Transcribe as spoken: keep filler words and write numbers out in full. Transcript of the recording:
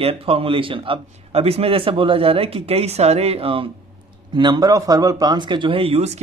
Care formulation. अब अब इसमें जैसा बोला जा रहा है कि कई सारे number of herbal plants का जो है यूज।